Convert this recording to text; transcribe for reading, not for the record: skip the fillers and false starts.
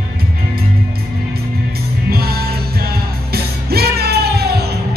Marta. ¡Uno!